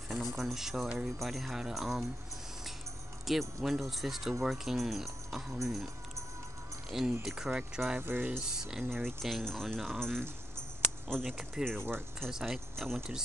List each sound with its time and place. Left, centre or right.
0.1 s speech: centre
0.8 s speech: centre
1.2 s speech: centre
3.3 s speech: centre
6.9 s speech: centre
8.0 s speech: right
8.5 s speech: centre
8.9 s speech: centre
11.6 s speech: centre
12.7 s speech: centre